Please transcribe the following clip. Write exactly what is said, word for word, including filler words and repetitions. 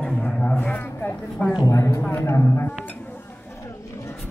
นะครับ ผู้สูงอายุแนะนำ